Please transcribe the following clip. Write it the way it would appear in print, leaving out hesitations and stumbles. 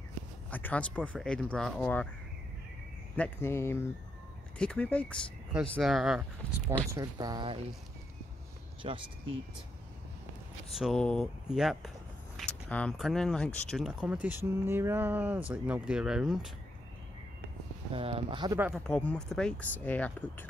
A Transport for Edinburgh, or nickname Takeaway Bikes, because they're sponsored by Just Eat. So yep, I'm currently in, I think, student accommodation area. There's like nobody around. I had a bit of a problem with the bikes. I put two